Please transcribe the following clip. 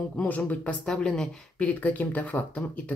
можем быть поставлены перед каким-то фактом и так.